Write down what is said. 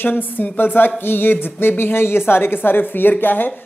Simple सा कि ये जितने भी हैं ये सारे के सारे फियर क्या है?